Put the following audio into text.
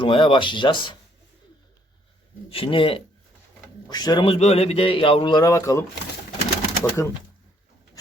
Uçurmaya başlayacağız. Şimdi kuşlarımız böyle, bir de yavrulara bakalım. Bakın.